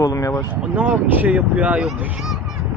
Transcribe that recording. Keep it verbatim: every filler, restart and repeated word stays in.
Oğlum yavaş. Ne şey yapıyor ya, yokuş.